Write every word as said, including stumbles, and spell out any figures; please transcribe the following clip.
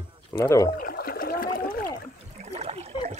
Another one. You run right over it.